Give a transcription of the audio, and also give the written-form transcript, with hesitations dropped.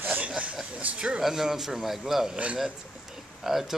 It's true. I'm known for my glove, and that I took.